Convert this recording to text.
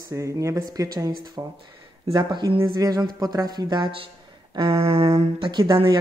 Niebezpieczeństwo. Zapach innych zwierząt potrafi dać takie dane jak